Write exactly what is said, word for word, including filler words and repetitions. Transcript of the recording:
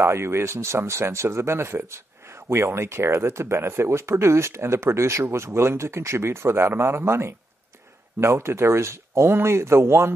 Value is in some sense of the benefits. We only care that the benefit was produced and the producer was willing to contribute for that amount of money. Note that there is only the one